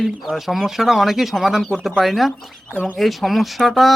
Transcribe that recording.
সমস্যাটা অনেকেই সমাধান করতে পারি না এবং এই সমস্যাটা।